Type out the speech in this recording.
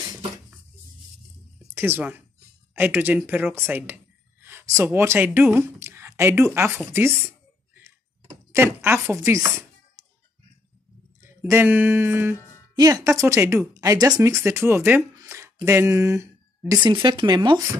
This one, hydrogen peroxide. So what I do, I do half of this, then half of this. Then, yeah, that's what I do. I just mix the two of them, then disinfect my mouth.